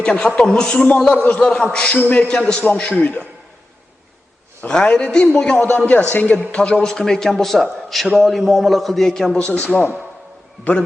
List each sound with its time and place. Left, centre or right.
0.0 s a man's voice: centre
2.2 s a man's voice: centre
2.9 s speech: left
4.7 s a man's voice: centre
5.5 s speech: left
6.5 s a man's voice: centre
9.4 s speech: left